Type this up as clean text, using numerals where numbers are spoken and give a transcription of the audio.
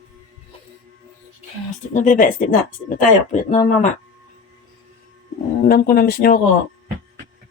Sleep na, bebe. Sleep na. Sleep na tayo. Puyat na, mama. Alam ko na miss niyo ako.